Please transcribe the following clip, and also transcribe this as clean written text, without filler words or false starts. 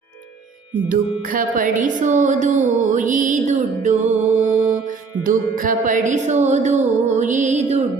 ದುಃಖ ಪಡಿಸೋದು ಈ ದುಡ್ಡು, ದುಃಖ ಪಡಿಸೋದು ಈ ದುಡ್ಡು.